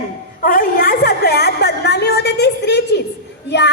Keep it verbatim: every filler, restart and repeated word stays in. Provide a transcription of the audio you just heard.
अहो, या सगळ्यात बदनामी होते ती स्त्रीचीच. या.